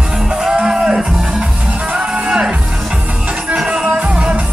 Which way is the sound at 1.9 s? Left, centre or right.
Right.